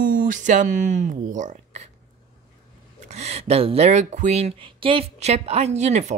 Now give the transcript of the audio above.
Some work. The little queen gave Chip a uniform.